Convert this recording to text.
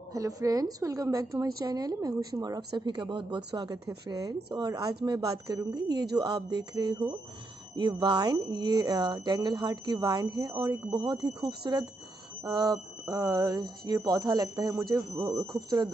Hello friends, welcome back to my channel. मैं हूं शिमा और आप सभी का बहुत बहुत स्वागत है फ्रेंड्स। और आज मैं बात करूंगी, ये जो आप देख रहे हो ये वाइन, ये टेंगल हार्ट की वाइन है और एक बहुत ही खूबसूरत ये पौधा लगता है मुझे, खूबसूरत।